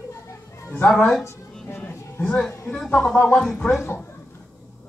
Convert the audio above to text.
Is that right? He said he didn't talk about what he prayed for.